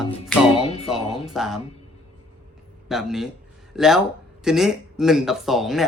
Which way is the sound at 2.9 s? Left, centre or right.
Centre.